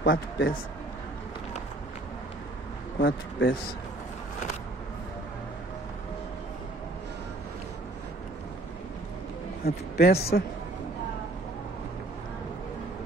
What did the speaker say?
Quatro peças. Quatro peças. Quatro peças.